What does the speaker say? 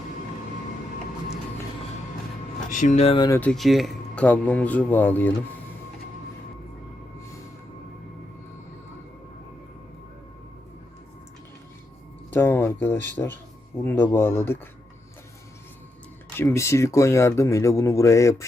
Şimdi hemen öteki kablomuzu bağlayalım. Tamam arkadaşlar. Bunu da bağladık. Şimdi bir silikon yardımıyla bunu buraya yapıştıralım.